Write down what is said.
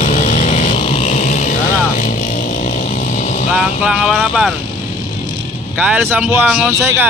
Tara. Klang klang abar-abar. Kyle Sambuang on second.